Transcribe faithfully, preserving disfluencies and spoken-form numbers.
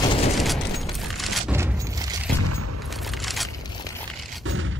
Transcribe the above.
(no speech)